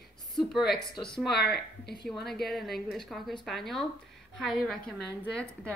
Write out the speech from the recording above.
Super extra smart. If you want to get an English Cocker Spaniel, highly recommend it.